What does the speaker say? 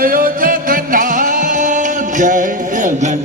Jagannath. Jay Jagannath.